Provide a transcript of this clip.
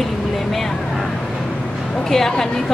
Ilimlemea. Okay, akanika.